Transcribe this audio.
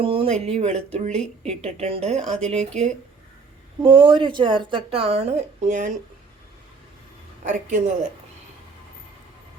3 അല്ലി വെളുത്തുള്ളി ഇട്ടിട്ടുണ്ട്. അതിലേക്ക് മോര് ചേർത്തിട്ടാണ് ഞാൻ അരയ്ക്കുന്നത്.